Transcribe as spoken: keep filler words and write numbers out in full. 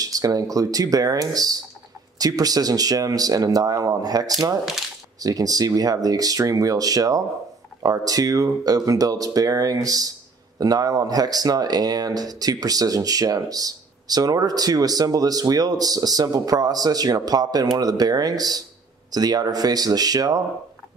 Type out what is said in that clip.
It's gonna include two bearings, two precision shims, and a nylon hex nut. So you can see we have the Extreme Wheel shell, our two OpenBuilds bearings, the nylon hex nut, and two precision shims. So in order to assemble this wheel, it's a simple process. You're gonna pop in one of the bearings to the outer face of the shell.